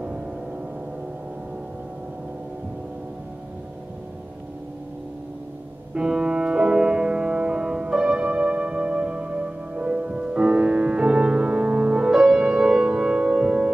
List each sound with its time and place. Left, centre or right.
5.9 s music: centre